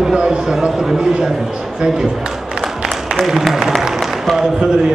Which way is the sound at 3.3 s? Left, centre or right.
Centre.